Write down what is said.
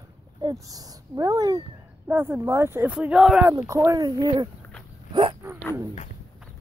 It's really nothing much. If we go around the corner here,